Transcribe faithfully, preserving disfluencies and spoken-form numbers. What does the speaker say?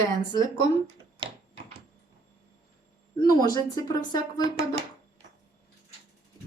Пензликом, ножиці про всяк випадок.